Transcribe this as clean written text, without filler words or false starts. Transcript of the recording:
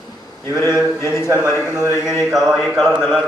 ഇവര് ജനിച്ചാൽ മരിക്കുന്നവർ ഇങ്ങനെ ഈ കളർ.